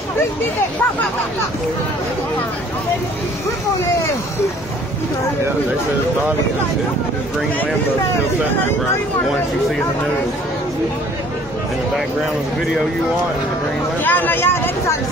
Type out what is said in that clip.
Yeah, they said his body and his green Lambo still sitting there, bro. The one you see in the news. In the background of the video you watch, the green Lambo. Y'all know y'all, they can talk.